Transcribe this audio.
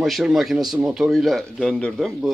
Çamaşır makinesi motoruyla döndürdüm. Bu